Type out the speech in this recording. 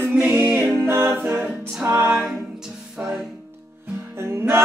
Me another time to fight.